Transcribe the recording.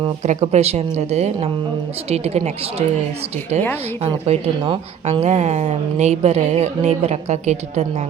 கிரகப்பிரவேசம் இருந்தது. நம் ஸ்ட்ரீட்டுக்கு நெக்ஸ்ட்டு ஸ்ட்ரீட்டு அங்கே போயிட்டு இருந்தோம். அங்கே நெய்பர் அக்கா கேட்டுட்டு இருந்தாங்க.